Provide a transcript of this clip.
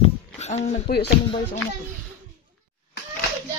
Ang nagpuyo sa Mumbai sa una.